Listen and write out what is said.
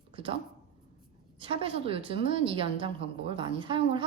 그죠? 샵에서도 요즘은 이 연장 방법을 많이 사용을.